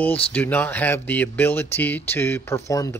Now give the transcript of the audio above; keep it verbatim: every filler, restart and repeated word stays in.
Do not have the ability to perform the